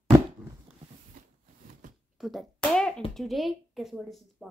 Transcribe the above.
Put that there, and today, guess what is this box?